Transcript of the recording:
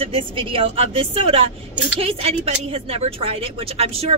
Of this video of this soda, in case anybody has never tried it, which I'm sure